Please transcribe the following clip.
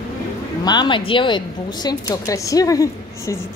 Мама делает бусы. Все красиво. Сидит.